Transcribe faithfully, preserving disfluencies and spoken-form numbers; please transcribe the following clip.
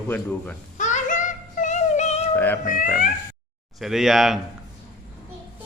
เพื่อนดูก่อน แป๊บหนึ่งแป๊บหนึ่งเสร็จหรือยัง